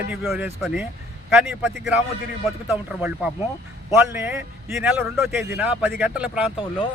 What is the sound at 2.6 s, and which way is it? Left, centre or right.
Speech, centre.